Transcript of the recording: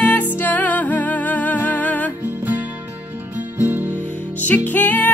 She can't.